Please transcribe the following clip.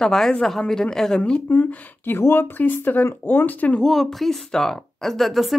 Weise haben wir den Eremiten, die Hohepriesterin und den Hohepriester. Also das sind